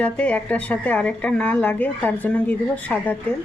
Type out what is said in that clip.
যাতে একটার সাথে আরেকটা না লাগে তার জন্য দিয়ে দেবো সাদা তেল।